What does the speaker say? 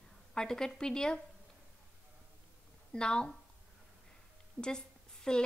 AutoCAD PDF. Now just select.